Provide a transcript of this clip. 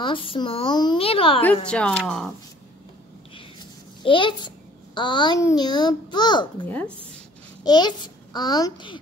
A small mirror. Good job. It's a new book. Yes. It's an